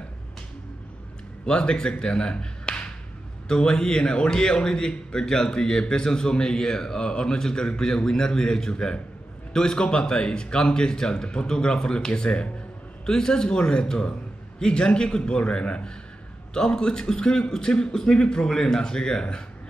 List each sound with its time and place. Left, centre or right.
1.4 s a man's voice: left
16.5 s a man's voice: left